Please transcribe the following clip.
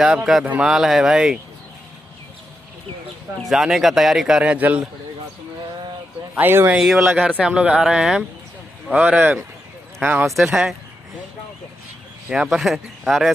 आपका धमाल है भाई। जाने का तैयारी कर रहे हैं जल्द। आए हुए हैं, ये वाला घर से हम लोग आ रहे हैं और हाँ हॉस्टल है यहाँ पर आ रहे हैं।